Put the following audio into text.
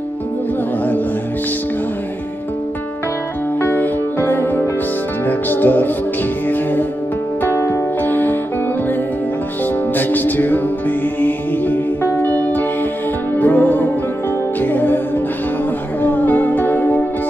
In the lilac sky. Next of kin, next to me, broken heart.